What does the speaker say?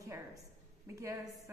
Cares, because